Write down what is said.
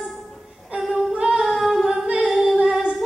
And the world will live as